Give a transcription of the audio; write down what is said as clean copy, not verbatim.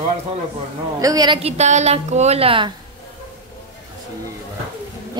Solo por no. Le hubiera quitado la cola. Sí, va.